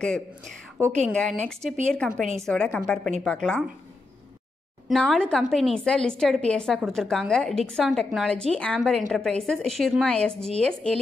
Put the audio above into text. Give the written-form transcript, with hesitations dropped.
ஓகேங்க, next pier கம்பெனிஸோட compare பண்ணி பார்க்கலாம். 4 கம்பெனிஸை லிஸ்டட் பியர்ஸாக கொடுத்துருக்காங்க. Dixon technology, Amber enterprises, Syrma SGS,